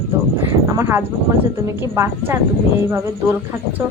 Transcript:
তো আমার হাজব্যান্ড বলছে, তুমি কি বাচ্চা, তুমি এইভাবে দোল খাচ্ছ?